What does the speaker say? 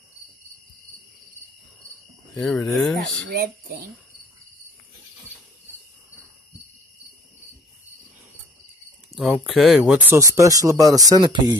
Here it is. That red thing. Okay, what's so special about a centipede?